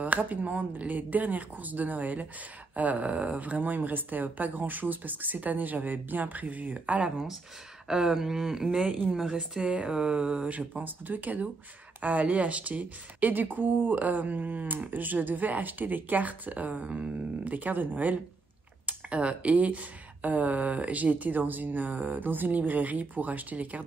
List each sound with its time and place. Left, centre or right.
0.0 s a woman's voice: right
7.9 s speech: centre
9.3 s mantra: centre
10.7 s a woman's voice: right
18.9 s a woman's voice: right